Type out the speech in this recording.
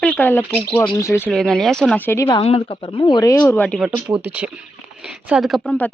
Purple கலரில் பூக்கும் அப்படின்னு சொல்லியிருந்தேன் இல்லையா? ஸோ நான் செடி வாங்கினதுக்கப்புறமும் ஒரே ஒரு வாட்டி மட்டும் பூத்துச்சு. ஸோ அதுக்கப்புறம்.